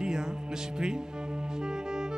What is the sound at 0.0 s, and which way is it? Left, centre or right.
Music, centre.